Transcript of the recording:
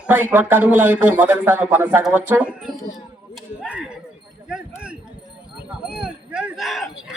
31 అడుగులు అయితే మొదటి స్థానం కొనసాగవచ్చు.